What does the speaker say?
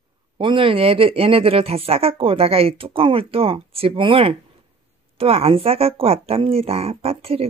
오늘 얘네들을 다 싸갖고 오다가 이 뚜껑을 또 지붕을 또 안 싸갖고 왔답니다. 빠뜨리고.